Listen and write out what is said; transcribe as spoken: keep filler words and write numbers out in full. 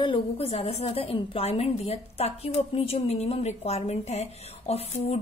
लोगों को ज्यादा से ज्यादा एम्प्लॉयमेंट दिया ताकि वो अपनी जो मिनिमम रिक्वायरमेंट है और फूड।